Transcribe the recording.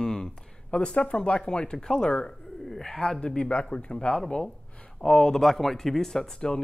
Now the step from black and white to color had to be backward compatible. Oh, the black and white TV set still